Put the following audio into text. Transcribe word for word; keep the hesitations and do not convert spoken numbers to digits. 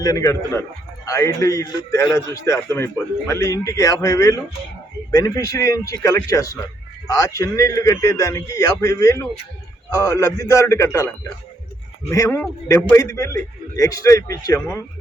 అని కడుతున్నారు. ఆ ఇల్లు ఈ ఇల్లు తేడా చూస్తే అర్థమైపోతుంది. మళ్ళీ ఇంటికి యాభై వేలు బెనిఫిషరీ నుంచి కలెక్ట్ చేస్తున్నారు. ఆ చిన్న ఇల్లు కట్టేదానికి యాభై వేలు ఆ, లబ్ధిదారుడు కట్టాలంట. మేము డెబ్బై ఐదు వేలు ఎక్స్ట్రా ఇప్పించాము.